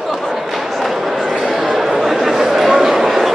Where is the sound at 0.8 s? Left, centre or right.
Centre.